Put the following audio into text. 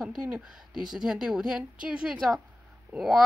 Continue。第四天、第五天继续找，哇。